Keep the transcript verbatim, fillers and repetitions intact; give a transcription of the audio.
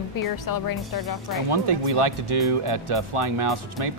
Beer celebrating started off right. And one thing we like to do at uh, Flying Mouse, which may